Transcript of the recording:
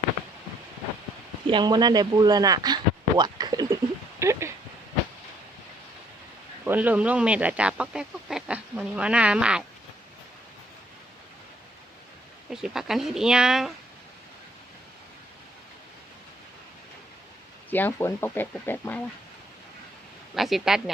เถียงบ่ทันได้บูรณะ ปวกขึ้น ฝนเริ่มลงเม็ดแล้วจ้า ป๊อกแป๊กป๊อกแป๊กอะ มื้อนี้มานามาอ้าย ไปสิพากันเฮ็ดอีหยัง เสียงฝนป๊อกแป๊กป๊อกแป๊กมาละ มาสิตัดหญ้า